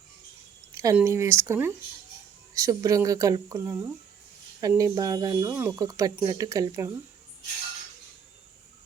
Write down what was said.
అన్నీ వేసుకొని శుభ్రంగా కలుపుకున్నాము. అన్నీ బాగాను ముక్కకు పట్టినట్టు కలిపాము.